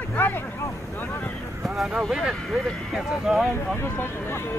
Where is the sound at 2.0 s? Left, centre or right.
Centre.